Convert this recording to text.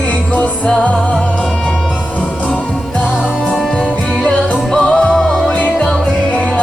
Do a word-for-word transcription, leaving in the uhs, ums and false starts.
Козак. Там, де біля тополі калина.